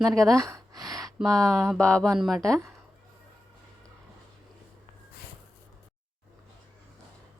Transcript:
కదా, మా బాబు అనమాట.